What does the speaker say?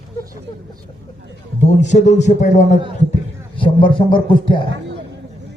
200-200 पैलवान होते, 100-100 कुस्त्या.